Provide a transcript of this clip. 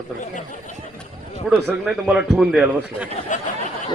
पुढं सग नाही तर मला ठेवून द्यायला बसलाय.